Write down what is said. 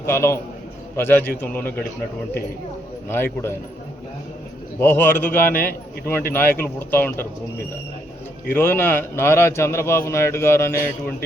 కాలం ప్రజా జీవితంలోనే గడిపినటువంటి నాయకుడు ఆయన. బహు అరుదుగానే ఇటువంటి నాయకులు పుడతా ఉంటారు భూమి మీద. ఈ రోజున నారా చంద్రబాబు నాయుడు గారు అనేటువంటి